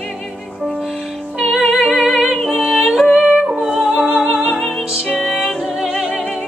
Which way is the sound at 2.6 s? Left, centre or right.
Centre.